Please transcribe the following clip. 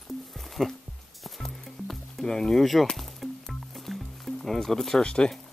Bit unusual. Oh, he's a little bit thirsty.